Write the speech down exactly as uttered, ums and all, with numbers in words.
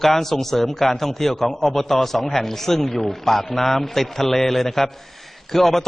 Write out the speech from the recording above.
การส่งเสริมการท่องเที่ยวของอบตสองแห่งซึ่งอยู่ปากน้ำติดทะเลเลยนะครับ คืออบต.